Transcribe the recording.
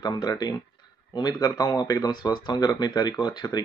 मंत्रा team. उम्मीद करता हूँ आप एकदम स्वस्थ होंगे और अपनी तैयारी को अच्छे तरीके।